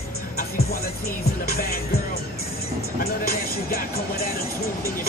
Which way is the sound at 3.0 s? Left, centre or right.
Left.